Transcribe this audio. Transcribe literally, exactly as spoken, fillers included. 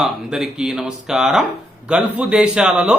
అందరికీ నమస్కారం. గల్ఫ్ దేశాలలో.